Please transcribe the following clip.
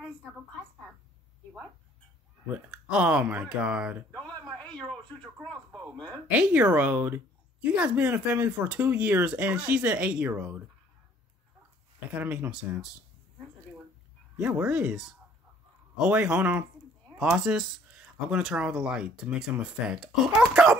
His double crossbow. You what? What? Oh my god. Don't let my 8-year-old shoot your crossbow, man. 8-year-old? You guys been in a family for 2 years and she's an 8-year-old. That kind of makes no sense. Where's everyone? Yeah, where is? Oh wait, hold on. Pause this. I'm gonna turn on the light to make some effect. Oh, come